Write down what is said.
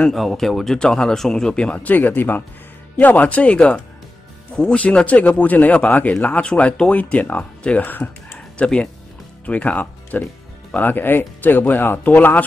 OK，我就照它的说明书的变法，这个地方要把这个弧形的这个部件呢，要把它给拉出来多一点啊。这个这边注意看啊，这里把它给这个部分啊多拉。